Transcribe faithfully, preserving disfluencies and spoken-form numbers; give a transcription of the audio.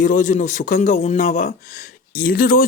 ఈరోజు నువ్వు సుఖంగా ఉన్నావా? ఈ రోజు.